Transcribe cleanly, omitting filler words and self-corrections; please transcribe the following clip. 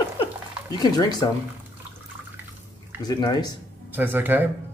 You can drink some. Is it nice? Tastes okay.